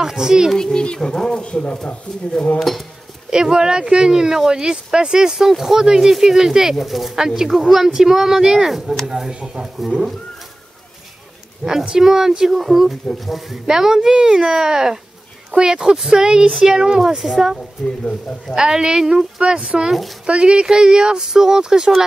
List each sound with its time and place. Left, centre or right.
0.0 s speech: centre
0.6 s speech: centre
2.6 s speech: centre
3.3 s speech: centre
6.8 s speech: centre; by 9.7 s right
11.8 s speech: centre
17.0 s speech: centre
19.9 s speech: centre
20.2 s speech: right